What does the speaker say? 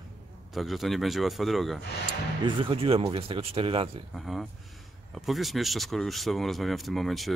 Także to nie będzie łatwa droga. Już wychodziłem, mówię, z tego 4 razy. Aha. A powiedz mi jeszcze, skoro już z tobą rozmawiam w tym momencie,